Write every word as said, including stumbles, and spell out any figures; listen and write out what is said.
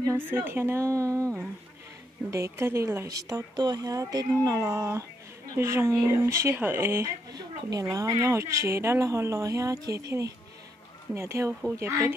Nó sư thiên nữa để cái đi lại tao tua ha tên nó là dùng xí hợi cũng như là nhau chế đó là họ lo ha chế thế này nhà theo khu chế.